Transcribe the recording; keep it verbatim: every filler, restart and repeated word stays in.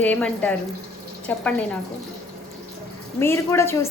ఏమంటారు చెప్పండి నాకు. మీరు కూడా చూస్తే.